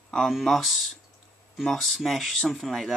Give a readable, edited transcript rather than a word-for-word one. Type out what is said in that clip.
Or moss mesh, something like that.